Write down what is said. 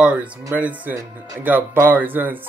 Bars, medicine. I got bars on.